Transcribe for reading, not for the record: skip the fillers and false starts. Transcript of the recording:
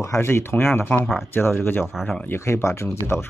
还是以同样的方法接到这个角阀上，也可以把制冷剂导出。